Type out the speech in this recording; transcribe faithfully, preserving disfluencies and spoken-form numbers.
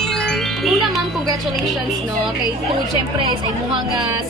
Una, ma'am, congratulations, no? Kay tungod syempre sa imuhang uh,